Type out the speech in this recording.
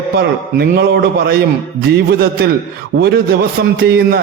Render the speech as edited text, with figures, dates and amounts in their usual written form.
paper നിങ്ങളോട് പറയും, ജീവിതത്തിൽ ഒരു ദിവസം ചെയ്യുന്ന